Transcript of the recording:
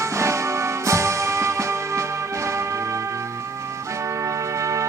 (no speech)